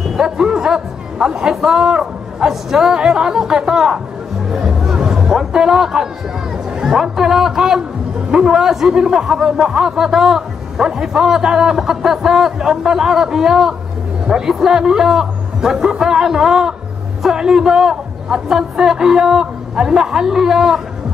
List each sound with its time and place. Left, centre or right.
0.1 s a man's voice: centre
4.5 s music: centre
5.3 s a man's voice: centre